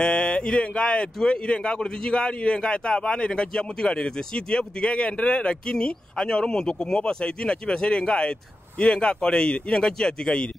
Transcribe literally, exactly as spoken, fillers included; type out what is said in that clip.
Irenga aetwe, irenga akorete chigari, irenga aete abana, irenga chiamutigarerete. C D F tigegendere, lakini anyore omonto okomoa oversight na chibesa irenga aetwe, irenga akoreire, irenga chiatigaire.